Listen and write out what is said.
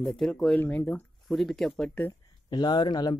இந்த திருக்கோயில் மீண்டும் புதுப்பிக்கப்பட்டு எல்லாரும் நலம்.